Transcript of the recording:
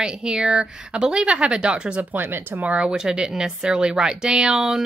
Right here. I believe I have a doctor's appointment tomorrow, which I didn't necessarily write down.